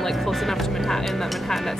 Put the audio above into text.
Like close enough to Manhattan that Manhattan at